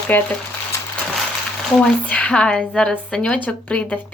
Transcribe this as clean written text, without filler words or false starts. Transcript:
Пакетик. Ось, а зараз Саньочок прийде в